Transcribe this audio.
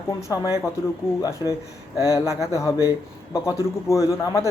কোন সময়ে কতটুকু আসলে লাগাতে হবে বা কতটুকু প্রয়োজন আমাদের।